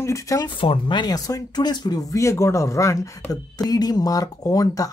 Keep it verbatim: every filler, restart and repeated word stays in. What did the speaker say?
YouTube channel Phone Mania. So in today's video we are gonna run the three D Mark on the